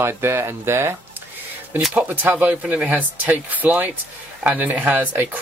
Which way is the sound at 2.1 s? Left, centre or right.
Right.